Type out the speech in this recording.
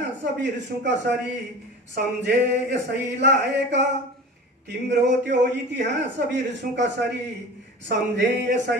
बिर्सु कसरी सम्झे यसै लायक, तिम्रो त्यो इतिहास बिर्सु कसरी सम्झे यसै।